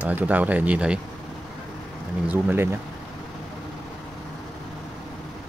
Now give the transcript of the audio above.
Đấy, chúng ta có thể nhìn thấy. Mình zoom nó lên nhé.